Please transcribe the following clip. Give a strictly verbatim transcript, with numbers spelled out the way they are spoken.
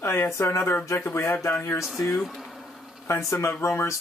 Oh yeah, so another objective we have down here is to find some of Romer's